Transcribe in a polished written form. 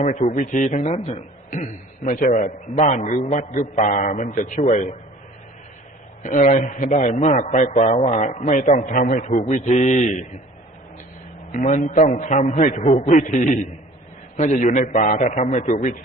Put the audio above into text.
ไม่ถูกวิธีทั้งนั้น ไม่ใช่ว่าบ้านหรือวัดหรือป่ามันจะช่วย อะไรได้มากไปกว่าว่าไม่ต้องทำให้ถูกวิธี มันต้องทำให้ถูกวิธี ถ้าจะอยู่ในป่าถ้าทำไม่ถูกวิธี